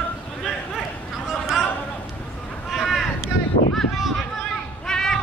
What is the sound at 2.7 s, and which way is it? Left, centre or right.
Boat, centre.